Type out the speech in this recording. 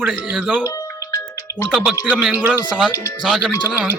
కూడా ఏదో ఉడత భక్తిగా మేము కూడా సహకరించాలని.